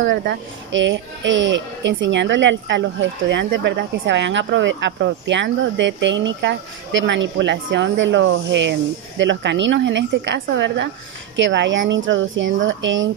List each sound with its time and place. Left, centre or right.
0.0 s speech: right